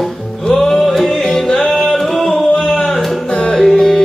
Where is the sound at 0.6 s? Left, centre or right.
Centre.